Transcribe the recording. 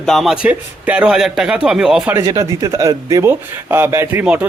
দাম আছে 13,000 টাকা। তো আমি অফারে যেটা দিতে দেবো ব্যাটারি মোটর।